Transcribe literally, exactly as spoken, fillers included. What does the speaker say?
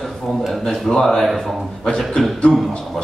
Gevonden en het meest belangrijke van wat je hebt kunnen doen als ambassadeur?